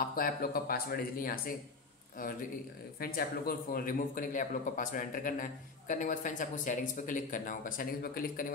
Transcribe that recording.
आपको app lock का password easily यहाँ से friends app lock को रिमूव करने के लिए ऐप लॉक का पासवर्ड एंटर करना है। करने के बाद फ्रेंड्स आपको सेटिंग्स पर क्लिक करना होगा। सेटिंग्स पर क्लिक करने के